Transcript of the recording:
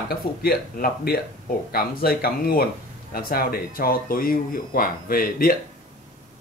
Các phụ kiện lọc điện, ổ cắm, dây cắm nguồn làm sao để cho tối ưu hiệu quả về điện.